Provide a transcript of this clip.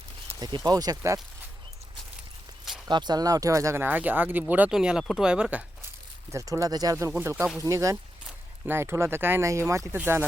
तर ते पाहू शकतात. कापसाला नाव ठेवायचं का नाही, अगदी बुडातून याला फुटवाय बरं का. जर ठुला तर 4-2 क्विंटल कापूस निघन, नाही ठुला तर काय नाही, हे मातीतच जाणार.